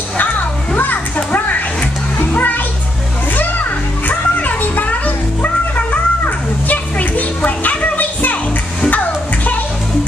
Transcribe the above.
All love to rhyme, right? Yeah! Come on, everybody, rhyme along. Just repeat whatever we say, okay?